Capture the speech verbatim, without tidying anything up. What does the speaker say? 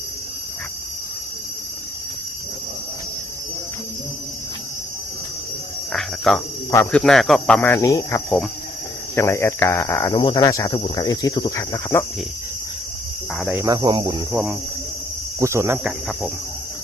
ครับ อ่ะแล้วก็ความคืบหน้าก็ประมาณนี้ครับผม อย่างไรแอดกาอนุโมทนาสาธุบุญกับ FC ทุกๆท่านนะครับเนาะที่ อาได้มาร่วมบุญร่วม กุศลน้ำกันครับผม